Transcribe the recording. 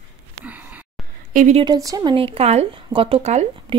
এই ভিডিওটা হচ্ছে মানে গতকাল।